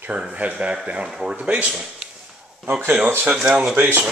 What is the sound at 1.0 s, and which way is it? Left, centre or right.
Speech, centre.